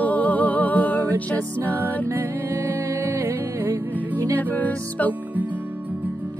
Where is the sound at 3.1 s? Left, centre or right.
Right.